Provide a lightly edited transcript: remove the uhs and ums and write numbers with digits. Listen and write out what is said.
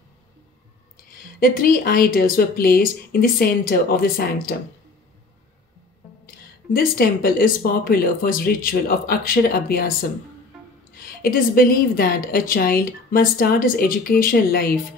The three idols were placed in the center of the sanctum. This temple is popular for its ritual of Akshara Abhyasam. It is believed that a child must start his educational life